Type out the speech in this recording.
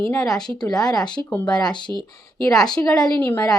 ಮೀನರಾಶಿ, ತುಲಾ ರಾಶಿ, ಕುಂಭರಾಶಿ. ಈ ರಾಶಿಗಳಲ್ಲಿ ನಿಮ್ಮ.